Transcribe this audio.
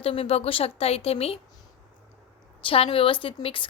तुम्ही बघू शकता इथे मी छान व्यवस्थित मिक्स.